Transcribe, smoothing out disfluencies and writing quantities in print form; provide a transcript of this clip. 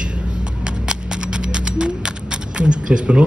Seems crisp enough.